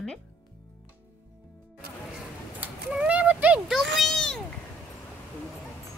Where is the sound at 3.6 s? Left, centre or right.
Centre.